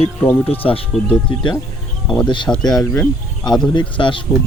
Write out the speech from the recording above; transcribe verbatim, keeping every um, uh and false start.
Tomato চাষ পদ্ধতিটা আমাদের সাথে আসবেন। আধুনিক চাষ পদ্ধতি।